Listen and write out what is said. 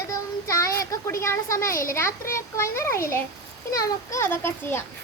ഇതും ചായയൊക്കെ കുടിക്കാനുള്ള സമയമായില്ലേ, രാത്രിയൊക്കെ വൈകുന്നേരമായില്ലേ, പിന്നെ നമുക്ക് അതൊക്കെ ചെയ്യാം.